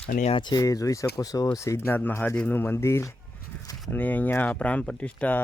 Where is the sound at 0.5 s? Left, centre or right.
Left.